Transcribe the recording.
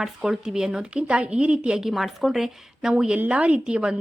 ಮಾಡಿಸ್ಕೊಳ್ತೀವಿ ಅನ್ನೋದಕ್ಕಿಂತ ಈ ರೀತಿಯಾಗಿ ಮಾಡಿಸ್ಕೊಂಡ್ರೆ ನಾವು ಎಲ್ಲ ರೀತಿಯ ಒಂದು.